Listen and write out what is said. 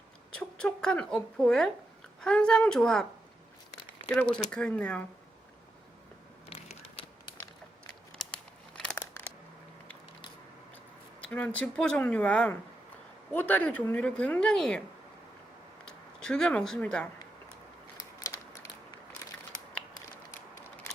촉촉한 어포의 환상조합이라고 적혀있네요. 이런 지포 종류와 꼬다리 종류를 굉장히 즐겨 먹습니다.